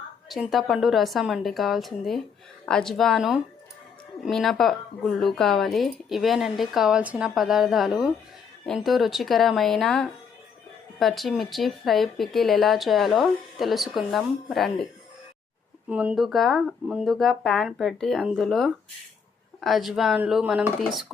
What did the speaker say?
చింతపండు రసం అండి కావాల్సింది. అజ్వాను, మినపగుళ్ళు కావాలి. ఇవేనండి కావాల్సిన పదార్థాలు. ఎంతో రుచికరమైన పచ్చిమిర్చి ఫ్రై పికిల్ ఎలా చేయాలో తెలుసుకుందాం రండి. ముందుగా ప్యాన్ పెట్టి అందులో అజ్వాన్లు మనం తీసుకు.